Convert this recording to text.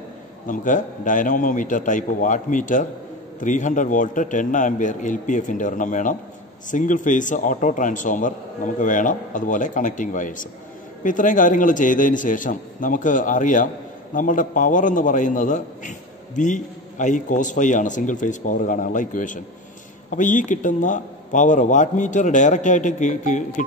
നമുക്ക് dynamometer type watt meter 300 volt 10 ampere LPFന്റെ ഒരെണ്ണം വേണം. Single phase auto transformer നമുക്ക് വേണം. അതുപോലെ കണക്റ്റിംഗ് വയേഴ്സ്. അപ്പോൾ ഇത്രയും കാര്യങ്ങൾ ചെയ്തതിന് ശേഷം നമുക്ക് അറിയാം നമ്മളുടെ പവർ എന്ന് പറയുന്നത് VI cos phi ആണ് single phase power കാണാനുള്ള ഇക്വേഷൻ. അപ്പോൾ ഈ കിട്ടുന്ന power watt meter ഡയറക്റ്റായിട്ട്.